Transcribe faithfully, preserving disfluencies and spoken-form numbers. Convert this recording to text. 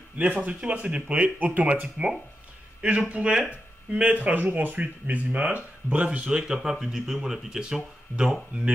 L'infrastructure va se déployer automatiquement et je pourrai mettre à jour ensuite mes images. Bref, je serai capable de déployer mon application dans